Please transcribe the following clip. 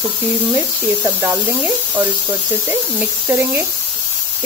सूखी मिर्च, ये सब डाल देंगे और इसको अच्छे से मिक्स करेंगे।